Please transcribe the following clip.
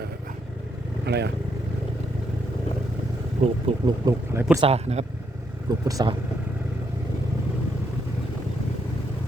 อะไรอ่ะ ปลูกอะไรพุทรานะครับ ปลูกพุทรา